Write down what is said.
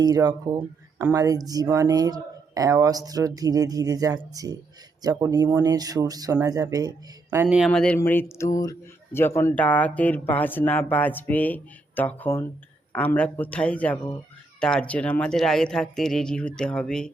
এই রকম আমাদের জীবনের অস্ত্র ধীরে ধীরে যাচ্ছে। যখন ইমনের সুর শোনা যাবে, মানে আমাদের মৃত্যুর যখন ডাকের বাজনা বাজবে, তখন আমরা কোথায় যাব, তার জন্য আমাদের আগে থাকতে রেডি হতে হবে।